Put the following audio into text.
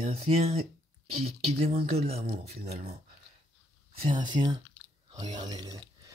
Un chien qui demande que de l'amour finalement. C'est un chien, regardez-le.